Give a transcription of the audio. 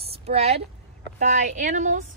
Spread by animals.